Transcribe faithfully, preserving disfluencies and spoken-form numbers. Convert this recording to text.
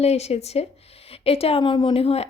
এসেছে। এটা আমার মনে হয়।